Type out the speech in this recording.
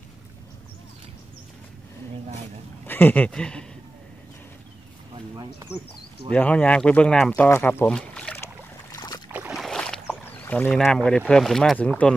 ง่ายๆ นะ เดี๋ยวเฮาย่างไปเบิ่งน้ำต่อครับผม ตอนนี้น้ำก็ได้เพิ่มขึ้นมาถึงต้น